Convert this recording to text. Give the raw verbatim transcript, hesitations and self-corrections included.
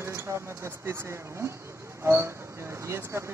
मैं बस्ती से हूँ और जी एस का।